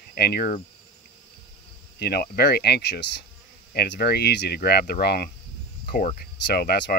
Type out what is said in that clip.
And you're, you know, very anxious, and it's very easy to grab the wrong cork. So that's why